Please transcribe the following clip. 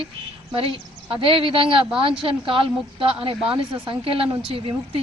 మరి అదేవిధంగా బాంచన్ కాల్ ముక్త అనే బానిస సంఖ్యల నుంచి విముక్తి.